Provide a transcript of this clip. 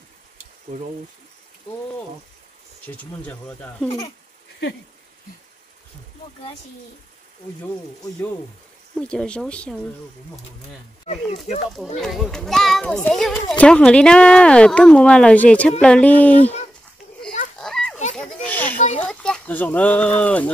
Chỉ chúng mình giờ ta. Ôi yo, ôi yo. Mới cho rau xào. Cháu hỏi đi đó, tôi mua mà là gì chấp lời đi. Nó rộng đó.